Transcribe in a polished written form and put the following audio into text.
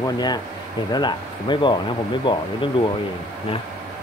งวดนี้เห็นแล้วล่ะผมไม่บอกนะผมไม่บอกเดี๋ยวต้องดูเอาเองนะ